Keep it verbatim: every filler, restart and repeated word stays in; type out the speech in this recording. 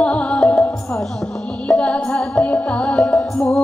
হাসির আঘাতে তার।